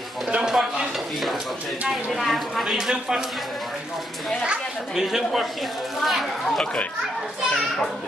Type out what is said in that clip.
Zo'n pakje? Wil je zo'n pakje? Wil je zo'n pakje? Oké, geen pakje.